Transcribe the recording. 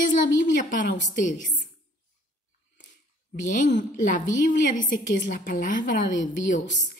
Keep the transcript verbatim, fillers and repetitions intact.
Es la Biblia para ustedes? Bien, la Biblia dice que es la palabra de Dios.